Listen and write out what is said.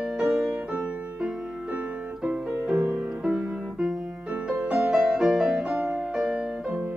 (no speech)